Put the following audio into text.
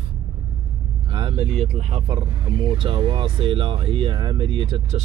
عملية الحفر متواصلة، هي عملية.